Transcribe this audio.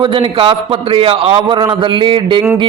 ಸಾರ್ವಜನಿಕ ಆಸ್ಪತ್ರೆಯ ಆವರಣದಲ್ಲಿ ಡೆಂಗಿ.